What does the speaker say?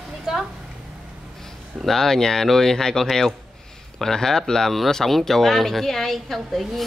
Đó, nhà nuôi hai con heo mà hết là nó sống chuồng. Ba mày chứ ai không tự nhiên.